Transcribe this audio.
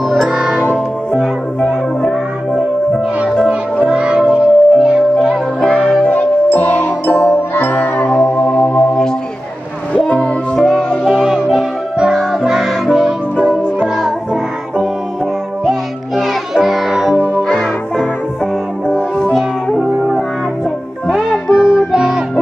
Ještě jeden. Ještě jeden pro maminku do řady je pěkně dal a zase můj sněhuláček nebude.